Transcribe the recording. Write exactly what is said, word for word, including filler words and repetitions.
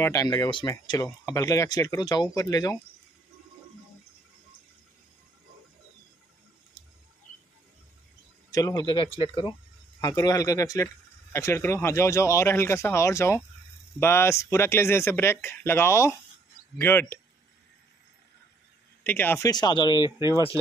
थोड़ा टाइम लगेगा उसमें। चलो अब हल्का एक्सीलेट करो, जाओ ऊपर ले जाओ, चलो हल्का का एक्सीलेट करो, हाँ करो हल्का का एक्सीलेट, एक्सीलेट करो, हाँ जाओ जाओ, और हल्का सा और जाओ, बस पूरा क्लच जैसे ब्रेक लगाओ, गुड। ठीक है, आप फिर से आ जाओ रिवर्स।